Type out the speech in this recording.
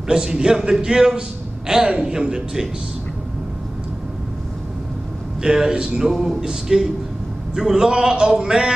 Blessing him that gives and him that takes. There is no escape through law of man.